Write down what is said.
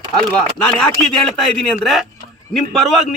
ಅಲ್ವಾ? ನಾನು ಯಾಕೆ ಇದು ಹೇಳ್ತಾ ಇದ್ದೀನಿ ಅಂದ್ರೆ, ನಿಮ್ ಪರವಾಗಿ.